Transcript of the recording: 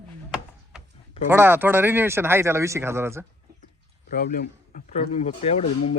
थोडा थोडा रिनोव्हेशन आहे त्याला 20 एक हजाराचं. प्रॉब्लेम फक्त एवढंच, मुंबई.